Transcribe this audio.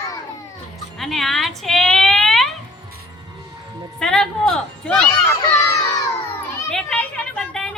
અને આ છે સરગવો. જો, દેખાય છે ને બધાને?